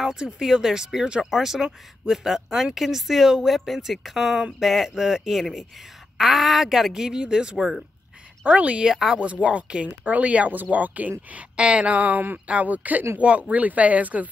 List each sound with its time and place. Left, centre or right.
0.0 s a woman's voice: centre
6.9 s speech: centre
7.5 s speech: centre
8.5 s speech: right
8.8 s speech: centre
9.2 s speech: right
10.5 s speech: right
11.5 s speech: right
13.2 s speech: right